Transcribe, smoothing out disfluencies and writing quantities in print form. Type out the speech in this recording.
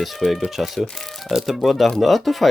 Swojego czasu, ale to było dawno, a to fajne.